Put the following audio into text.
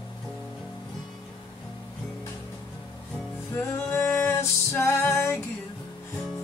The less I give,